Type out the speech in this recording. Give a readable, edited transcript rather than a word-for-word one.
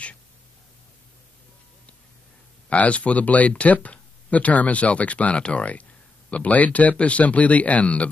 As for the blade tip, the term is self-explanatory. The blade tip is simply the end of